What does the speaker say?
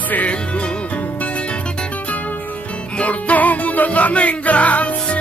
Mordomo da Dona Engrácia.